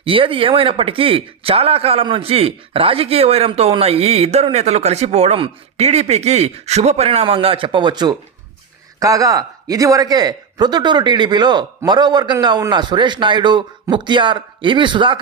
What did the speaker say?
ఏది ఏమైనప్పటికీ చాలా కాలం నుంచి రాజకీయ వైరంతో ఉన్న ఈ ఇద్దరు నేతలు కలిసిపోవడం టీడీపీకి శుభ పరిణామంగా చెప్పవచ్చు. కాగా ఇదివరకే ప్రొద్దుటూరు టీడీపీలో మరో వర్గంగా ఉన్న సురేష్ నాయుడు, ముక్తియార్, ఈవి సుధాకర్.